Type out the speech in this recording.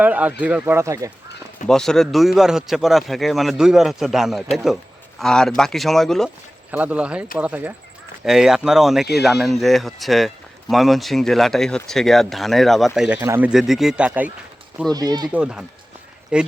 আর দুইবার পড়া থাকে। বছরে দুইবার হচ্ছে পড়া থাকে, মানে দুইবার হচ্ছে ধান হয়, তাই তো? আর বাকি সময়গুলো খেলাধুলা হয়, পড়া থাকে। এই আপনারা অনেকেই জানেন যে হচ্ছে ময়মনসিংহ জেলাটাই হচ্ছে গিয়া ধানের আবাদ। তাই দেখেন আমি যেদিকেই তাকাই পুরো এদিকেও ধান। এই।